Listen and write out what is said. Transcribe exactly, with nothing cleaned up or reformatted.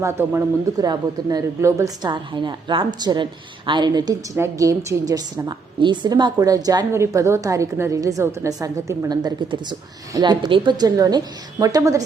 సినిమాతో మనం ముందుకు రాబోతున్నారు గ్లోబల్ స్టార్ అయిన రామ్ చరణ్. ఆయన నటించిన game changer cinema. ఈ సినిమా కూడా జనవరి పదో తారీఖున రిలీజ్ అవుతున్న సంగతి మనందరికీ తెలుసు. ఇలాంటి నేపథ్యంలోనే మొట్టమొదటి.